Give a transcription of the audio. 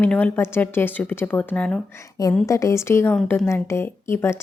మినుముల పచ్చడి చేసి చూపించబోతున్నాను. ఎంత టేస్టీగా ఉంటుందంటే ఈ పచ్చడి.